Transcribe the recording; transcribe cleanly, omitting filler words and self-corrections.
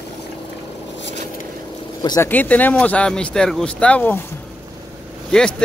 Pues aquí tenemos a Mr. Gustavo. Y este